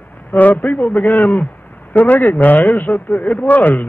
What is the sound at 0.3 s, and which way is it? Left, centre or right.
A man's voice, left.